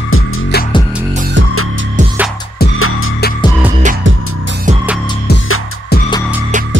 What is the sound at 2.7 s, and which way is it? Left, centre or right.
Music, left.